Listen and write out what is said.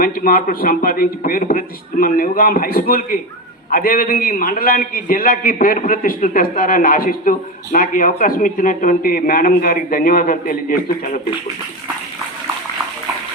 మంచి మార్కులు సంపాదించి పేరు ప్రతిష్టలు మన నవగాం హై స్కూల్కి, అదేవిధంగా ఈ మండలానికి, జిల్లాకి పేరు ప్రతిష్టలు తెస్తారని ఆశిస్తూ నాకు ఈ అవకాశం ఇచ్చినటువంటి మేడం గారికి ధన్యవాదాలు తెలియజేస్తూ సెలవు తీసుకుంటున్నాను.